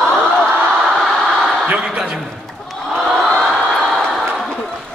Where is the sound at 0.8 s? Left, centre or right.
Centre.